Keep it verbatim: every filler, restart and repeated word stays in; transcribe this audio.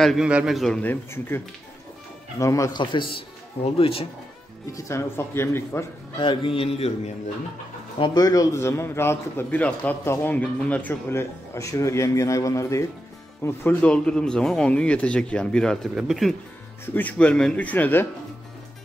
Her gün vermek zorundayım. Çünkü normal kafes olduğu için iki tane ufak yemlik var. Her gün yeniliyorum yemlerini. Ama böyle olduğu zaman rahatlıkla bir hafta, hatta on gün, bunlar çok öyle aşırı yem yiyen hayvanlar değil. Bunu full doldurduğum zaman on gün yetecek yani bir artı bir. Bütün şu üç bölmenin üçüne de.